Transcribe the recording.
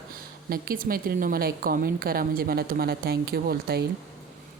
नक्कीच मैत्रिणींनो, मला एक कॉमेंट करा, म्हणजे मला तुम्हाला thank you बोलता येईल.